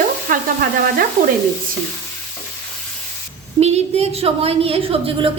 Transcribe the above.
হালকা ভাজা ভাজা করে নিচ্ছি। মিনিট দুয়েক সময় নিয়ে সবজিগুলোকে।